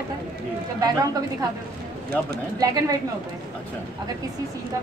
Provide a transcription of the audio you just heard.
जब बैकग्राउंड का भी दिखाते हो। ये आप बनाएं? Black and white में होता है। अच्छा। अगर किसी सीन का।